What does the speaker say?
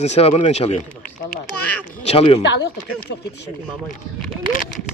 Sevabını ben çalıyorum. Vallahi. Çalıyorum. Alıyor da kötü çok yetişmiyor.